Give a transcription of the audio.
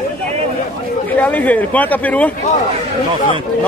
É ligeiro. Quanto a perua? 90.